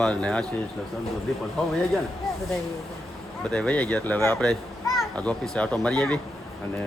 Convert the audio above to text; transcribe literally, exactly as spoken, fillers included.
ને આશીષ ને સંતુ, દીપન સૌ વૈયા ગયા ને, બધા વૈયા ગયા. એટલે હવે આપણે આજ ઓફિસે આટો મારી આવી અને.